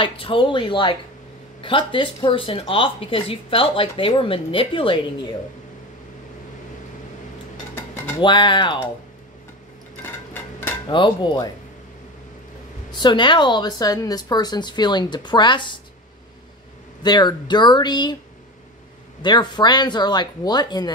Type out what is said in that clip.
Like totally like cut this person off because you felt like they were manipulating you. Wow. Oh boy. So now all of a sudden this person's feeling depressed. They're dirty. Their friends are like, what in the